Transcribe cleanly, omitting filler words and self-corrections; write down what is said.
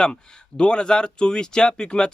2024च्या पीक विम्याचं.